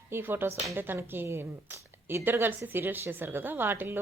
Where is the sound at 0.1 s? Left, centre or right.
Right.